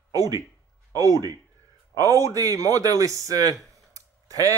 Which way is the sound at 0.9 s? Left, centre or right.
Right.